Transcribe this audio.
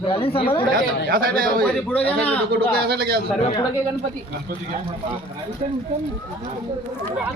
या साईडला या, पुढे घ्या ना. डोकं या साईडला घ्या. सर्व पुढे घे गणपती.